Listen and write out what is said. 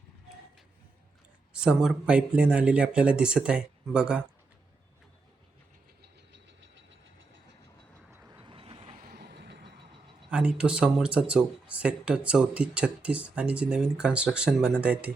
समोर पाईपलाईन आलेली आपल्याला दिसत आहे बघा. आणि तो समोरचा चौक सेक्टर 34, 36 आणि जे नवीन कन्स्ट्रक्शन बनत आहे ते.